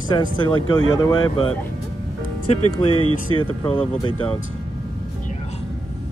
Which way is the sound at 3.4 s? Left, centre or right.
Centre.